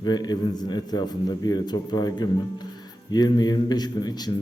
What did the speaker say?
ve evinizin etrafında bir yere toprağa gömün. 20-25 gün içinde.